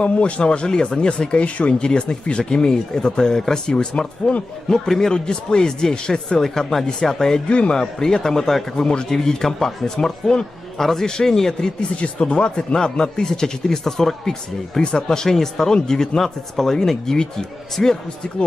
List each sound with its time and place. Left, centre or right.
0.0 s speech: left
0.4 s speech: left
1.4 s speech: left
1.8 s speech: left
5.1 s speech: left
7.1 s speech: centre
7.4 s speech: left
7.8 s speech: centre
8.8 s speech: left
12.0 s speech: left; by 14.8 s centre
14.8 s speech: left